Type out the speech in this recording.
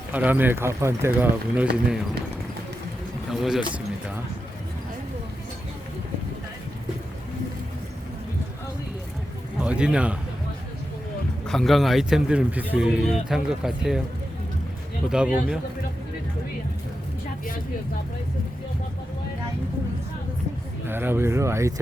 바람에 가판대가 무너지네요. 넘어졌습니다. 어디나 관광 아이템들은 비슷한 것 같아요. 보다 보면 나라별로 아이템.